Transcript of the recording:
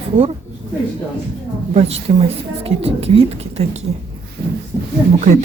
Фор. Бачите, майстерські квітки такі. Букет.